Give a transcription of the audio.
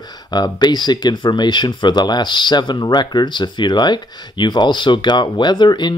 Basic information for the last 7 records, if you like. You've also got weather in